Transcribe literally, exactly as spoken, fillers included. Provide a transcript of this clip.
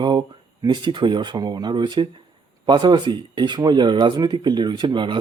নিশ্চিত হয়ে যাওয়ার সম্ভাবনা রয়েছে। পাশাপাশি এই সময় যারা রাজনৈতিক ফিল্ডে রয়েছেন বা।